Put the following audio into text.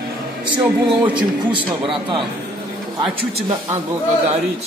Все было очень вкусно, братан. Хочу тебя отблагодарить.